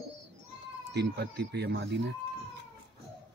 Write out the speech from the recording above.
तीन पत्ती पे ये मादिन है।